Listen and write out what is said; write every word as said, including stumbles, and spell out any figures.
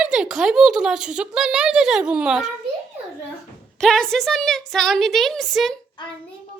Nerede? Kayboldular çocuklar. Neredeler bunlar? Ben bilmiyorum. Prenses anne, sen anne değil misin? Annem.